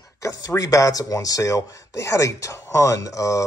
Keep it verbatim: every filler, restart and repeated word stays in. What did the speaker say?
Got three bats at one sale. They had a ton of